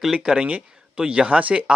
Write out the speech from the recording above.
Click करेंगे तो यहाँ से।